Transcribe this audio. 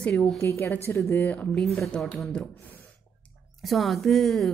சரி ஓகே கிடச்சிருது அப்படின்ற தாட் வந்துடும். ஸோ அது.